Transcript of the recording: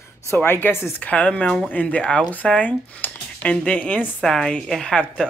So I guess it's caramel in the outside, and the inside it have the